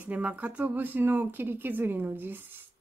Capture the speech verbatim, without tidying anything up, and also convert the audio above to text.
で、まあ、鰹節の切り削りの実